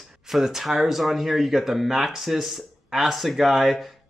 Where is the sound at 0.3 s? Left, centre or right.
Centre.